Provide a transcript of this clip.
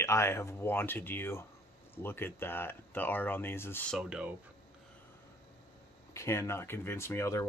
I have wanted you. Look at that. The art on these is so dope. Cannot convince me otherwise.